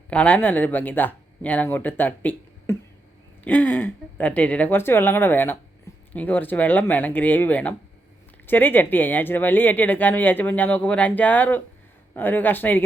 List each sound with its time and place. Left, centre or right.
0.1 s speech: centre